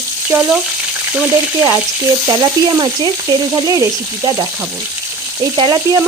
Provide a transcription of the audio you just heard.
চলো তোমাদেরকে আজকে তেলাপিয়া মাছের তেল ঝালের রেসিপিটা দেখাবো। এই তেলাপিয়া।